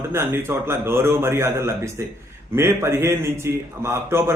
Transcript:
ఉంటుంది. అన్ని చోట్ల గౌరవ మర్యాదలు లభిస్తాయి. మే 15 నుంచి అక్టోబర్